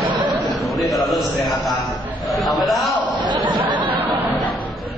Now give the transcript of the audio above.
หนูนี่กำลังเริ่มแสดงอาการเอาไปแล้ว